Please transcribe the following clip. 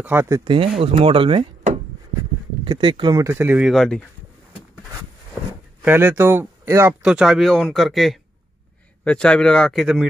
दिखा देते हैं उस मॉडल में कितने किलोमीटर चली हुई है गाड़ी। पहले तो अब तो चाबी ऑन करके फिर चाबी लगा के तो।